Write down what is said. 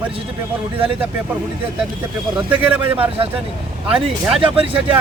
परीक्षेचे पेपर फुटी झाले, त्या पेपर फुटी त्यांनी ते पेपर रद्द केले पाहिजे महाराष्ट्र शासनाने. आणि ह्या ज्या परीक्षा ज्या